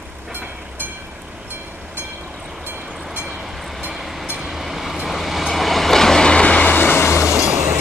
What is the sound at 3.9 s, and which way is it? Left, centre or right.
Train, centre.